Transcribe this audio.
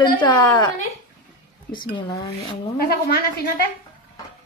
Leunca. Bismillah ya Allah. Masa kumaha nasina teh?